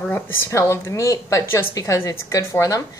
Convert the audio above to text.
Up the smell of the meat, but just because it's good for them.